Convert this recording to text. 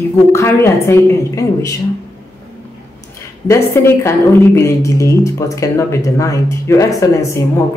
You go carry attention. Anyway, sha. Destiny can only be delayed but cannot be denied. Your Excellency, more.